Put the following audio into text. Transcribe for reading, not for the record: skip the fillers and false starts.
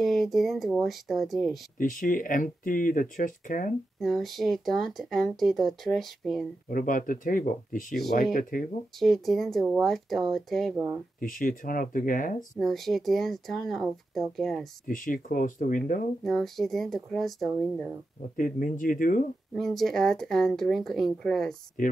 She didn't wash the dish. Did she empty the trash can? No, she don't empty the trash bin. What about the table? Did she wipe the table? She didn't wipe the table. Did she turn off the gas? No, she didn't turn off the gas. Did she close the window? No, she didn't close the window. What did Minji do? Minji ate and drank in class. Did